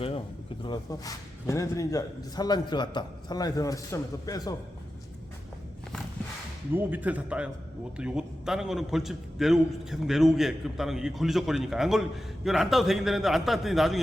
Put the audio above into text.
이렇게 들어가서 얘네들이 이제 산란이 들어갔다. 산란이 들어가는 시점에서 빼서 요 밑을 다 따요. 요것도 요거 따는 거는 벌집 계속 내려오게끔 따는 게 이게 걸리적거리니까 이건 안 따도 되긴 되는데 안 땄더니 나중에.